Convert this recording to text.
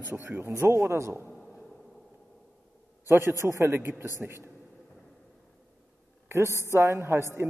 Zu führen, so oder so. Solche Zufälle gibt es nicht. Christsein heißt immer.